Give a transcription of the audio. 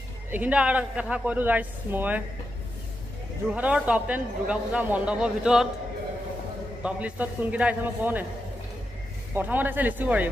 এইখিনিতে আৰু এটা কথা কৈ দিওঁ গাইজ, মই যোৰহাটৰ টপ 10 দুৰ্গা পূজা মণ্ডপৰ ভিতৰত টপ লিষ্টত কোনকেইটা আহিছে মই কওঁনে। প্ৰথমত আহিছে লিচুবাৰী।